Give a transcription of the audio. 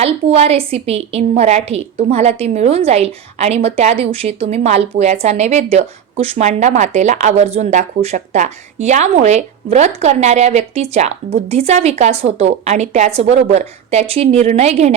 Malpua recipe in Marathi, तुम्हाला ती मिळून जाईल आणि मग त्या दिवशी तुम्ही मालपुयाचा नैवेद्य कुष्मांडा मातेला आवर्जून दाखवू शकता. यामुळे व्रत करणाऱ्या व्यक्तीच्या बुद्धीचा विकास होतो आणि त्याचबरोबर त्याची निर्णय घेण्या.